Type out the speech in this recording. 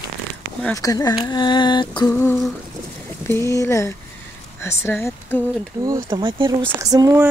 Maafkan aku bila hasratku. Aduh, tomatnya rusak semua.